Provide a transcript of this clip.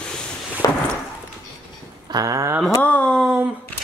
I'm home.